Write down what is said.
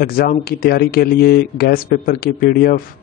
Exam की तैयारी के लिए गैस पेपर की PDF।